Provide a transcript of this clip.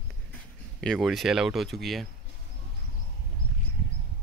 ये घोड़ी sell out हो चुकी है।